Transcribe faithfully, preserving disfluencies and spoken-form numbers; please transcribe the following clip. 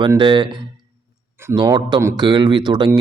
അവന്റെ നോട്ടം, കേൾവി തുടങ്ങി.